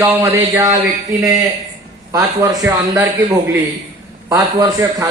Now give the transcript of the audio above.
गावामध्ये ज्या व्यक्तीने 5 वर्ष आमदारकी भोगली, 5 वर्ष.